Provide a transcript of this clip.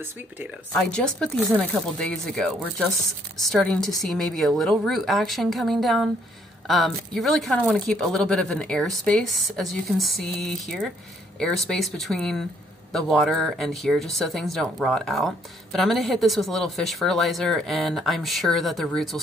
The sweet potatoes. I just put these in a couple days ago. We're just starting to see maybe a little root action coming down. You really kind of want to keep a little bit of an airspace, as you can see here, airspace between the water and here, just so things don't rot out. But I'm going to hit this with a little fish fertilizer, and I'm sure that the roots will